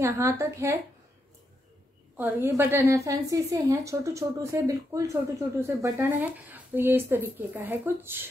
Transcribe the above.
यहाँ तक है और ये बटन है, फैंसी से हैं, छोटू छोटू से, बिल्कुल छोटू छोटू से बटन है। तो ये इस तरीके का है कुछ।